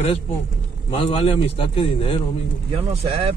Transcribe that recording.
Crespo, más vale amistad que dinero, amigo. Yo no sé.